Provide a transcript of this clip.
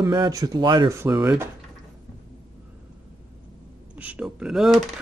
Match with lighter fluid. Just open it up.